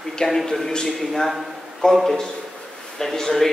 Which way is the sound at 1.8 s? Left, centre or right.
Left.